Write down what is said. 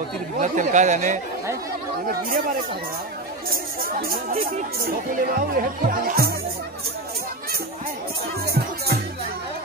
तेल का जाने।